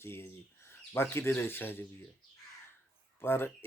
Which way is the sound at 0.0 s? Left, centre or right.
Left.